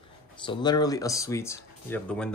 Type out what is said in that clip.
So literally a suite. You have the window.